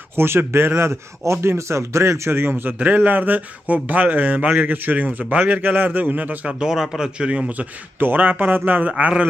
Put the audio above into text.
Qo'shib beriladi. Oddiy misol, drel tushadigan bo'lsa, drellarni, xo'p, bolgarka tushadigan bo'lsa, bolgarkalarni, undan tashqari dori apparat tushadigan bo'lsa, dori apparatlarni, arra.